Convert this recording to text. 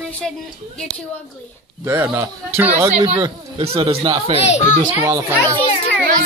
They said you're too ugly. Yeah, no, too ugly for. They said it's not fair. They disqualified.